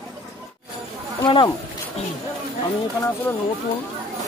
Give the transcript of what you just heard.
Madam, আমি এখানে আসলে নতুন।